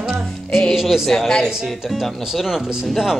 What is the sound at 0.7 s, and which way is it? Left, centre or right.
Speech, centre.